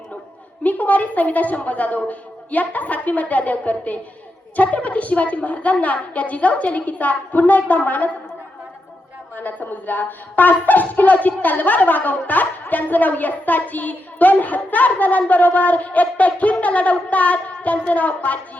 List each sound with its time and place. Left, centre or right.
0.6 s speech: left
9.3 s speech: left